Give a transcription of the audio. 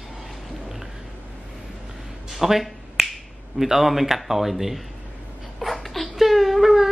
OK វីដេអូមិនមានកាត់តអីទេ។